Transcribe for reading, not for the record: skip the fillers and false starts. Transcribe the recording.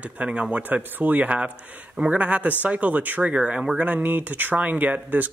Depending on what type of tool you have. And we're going to have to cycle the trigger, and we're going to need to try and get this